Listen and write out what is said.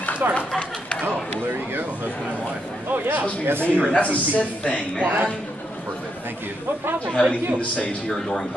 Sorry. Oh, well, there you go, husband and wife. Oh, yeah. It's supposed to be Vader. That's a Sith thing, man. Perfect. Thank you. No problem. Do you have anything to say to your adoring